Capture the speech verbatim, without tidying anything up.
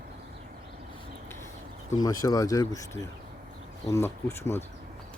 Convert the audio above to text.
Bu maşallah acayip uçtu ya. on dakika uçmadı.